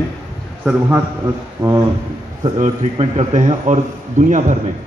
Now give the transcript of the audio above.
Sir वहाँ treatment करते हैं और दुनिया भर में।